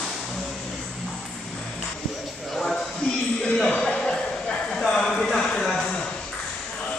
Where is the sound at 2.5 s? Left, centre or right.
Centre.